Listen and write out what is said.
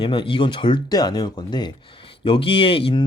왜냐면 이건 절대 안 외울 건데 여기에 있는.